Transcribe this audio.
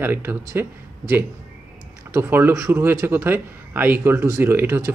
আরেকটা হচ্ছে জে। তো ফর লুপ শুরু হয়েছে কোথায়? I equal to 0, এটা হচ্ছে।